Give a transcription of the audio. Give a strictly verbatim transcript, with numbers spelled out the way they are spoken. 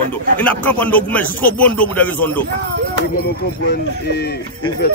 E n'a campagne de goumen jusqu'au bon do bout de raison do. Et comment comprendre et.